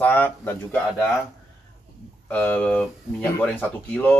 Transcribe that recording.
Dan juga ada minyak goreng 1 kilo.